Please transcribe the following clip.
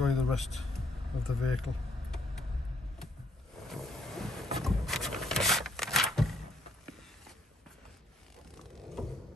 Show you the rest of the vehicle.